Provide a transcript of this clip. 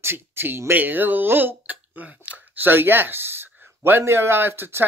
TT Milk. So yes, when they arrived to